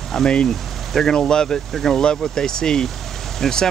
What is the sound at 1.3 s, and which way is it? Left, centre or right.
Speech, centre.